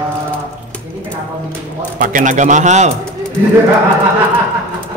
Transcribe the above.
Ini kenapa bikin Pakai naga mahal.